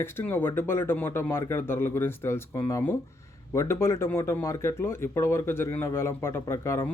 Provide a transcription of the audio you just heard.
Next ఇంకా Vaddipalli tomato market ధరల గురించి తెలుసుకుందాము. వడ్డిపల్లి టమోటా మార్కెట్లో ఇప్పటివరకు జరిగిన వేలంపాట ప్రకారం.